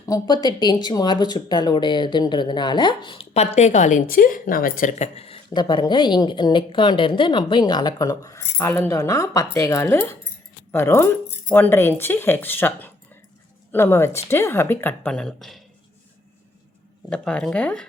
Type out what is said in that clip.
38 inch மார்பு சுற்றளவுடையதுன்றதுனால 10.25 inch நான் வச்சுருக்கேன். இந்த பாருங்கள், இங்கே நெக்காண்டேருந்து நம்ம இங்கே அளக்கணும். அளந்தோன்னா 10.25 வரும். 1.5 இன்ச்சு எக்ஸ்ட்ரா நம்ம வச்சுட்டு அப்படி கட் பண்ணணும். இந்த பாருங்கள்.